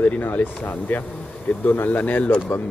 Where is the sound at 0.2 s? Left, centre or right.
Left.